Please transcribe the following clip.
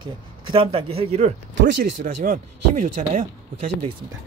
이렇게 그 다음 단계 헬기를 브러시리스로 하시면 힘이 좋잖아요. 이렇게 하시면 되겠습니다.